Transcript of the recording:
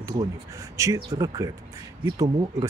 Дронів чи ракет. І тому.